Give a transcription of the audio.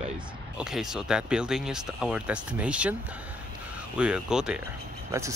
Guys. Okay, so that building is our destination. We will go there. Let's